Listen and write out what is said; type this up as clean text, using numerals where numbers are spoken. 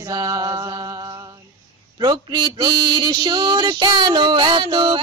প্রকৃতির সুর কেন এত?